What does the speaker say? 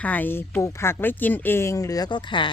ผ่ปลูกผักไว้กินเองเหลือก็ขาย